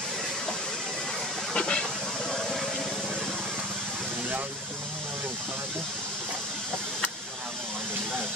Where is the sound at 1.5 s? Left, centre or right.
Left.